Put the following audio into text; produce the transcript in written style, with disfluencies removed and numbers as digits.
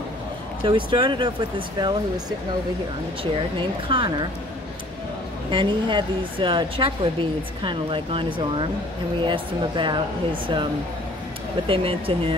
So we started off with this fellow who was sitting over here on the chair named Connor, and he had these chakra beads kind of like on his arm, and we asked him about his what they meant to him.